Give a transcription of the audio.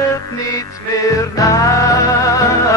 Het niet meer na.